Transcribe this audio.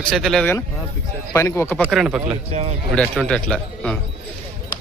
Fix అయితే లేదు కానీ పనికి ఒక పక్క రెండు పక్కల ఇప్పుడు ఎట్లుంటే అట్లా.